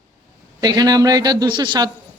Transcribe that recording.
এখানে আমরা এটা 207।